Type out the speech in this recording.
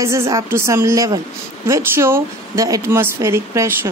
Rises up to some level which show the atmospheric pressure.